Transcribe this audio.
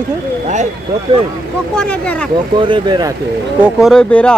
कोकोरे बेरा के। कोकोरे बेरा।